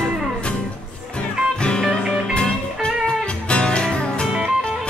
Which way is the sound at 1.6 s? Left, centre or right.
Left.